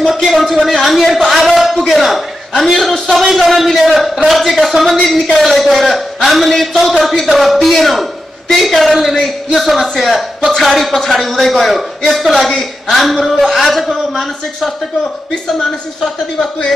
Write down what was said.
म के भन्छु भने हामीहरूको आवाज पुगेन। हामीहरू सबैजना मिलेर राज्यका सम्बन्धित निकायलाई गएर हामीले चौतर्फी दबाब दिएनौँ। त्यही कारणले नै यो समस्या पछाडि पछाडि हुँदै गयो। यसको लागि हाम्रो आजको मानसिक स्वास्थ्यको विश्व मानसिक स्वास्थ्य दिवस।